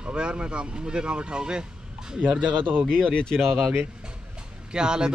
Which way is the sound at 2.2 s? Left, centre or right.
Right.